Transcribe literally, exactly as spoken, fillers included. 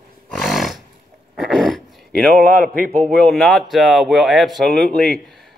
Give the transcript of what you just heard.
You know, a lot of people will not, uh, will absolutely